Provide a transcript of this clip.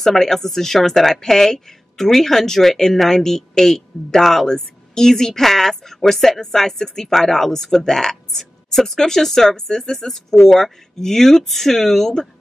Somebody else's insurance that I pay, $398. E-ZPass, we're setting aside $65 for that. Subscription services, this is for YouTube.